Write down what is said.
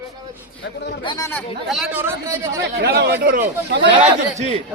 না না, খেলা ডরো। খেলা জিতছি।